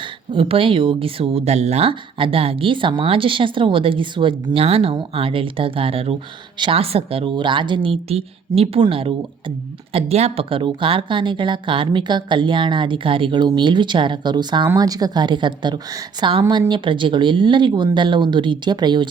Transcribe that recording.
ಉಪಯೋಗಿಸುವುದಲ್ಲ. ಆದಾಗ್ಯೂ ಸಮಾಜಶಾಸ್ತ್ರ ಒದಗಿಸುವ ಜ್ಞಾನವು ಆಡಳಿತಗಾರರು, ಶಾಸಕರು, ರಾಜನೀತಿ ನಿಪುಣರು, ಅಧ್ಯಾಪಕರು, ಕಾರ್ಖಾನೆಗಳ ಕಾರ್ಮಿಕ ಕಲ್ಯಾಣಾಧಿಕಾರಿಗಳು, ಮೇಲ್ವಿಚಾರಕರು, ಸಾಮಾಜಿಕ ಕಾರ್ಯಕರ್ತರು, ಸಾಮಾನ್ಯ ಪ್ರಜೆಗಳು ಎಲ್ಲರಿಗೂ ಒಂದಲ್ಲ ಒಂದು ರೀತಿಯ ಪ್ರಯೋಜನ.